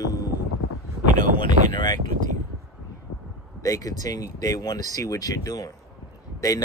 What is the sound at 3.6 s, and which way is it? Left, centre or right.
Speech, left.